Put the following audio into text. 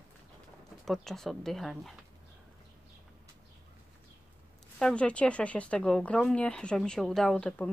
podczas oddychania. Także cieszę się z tego ogromnie, że mi się udało te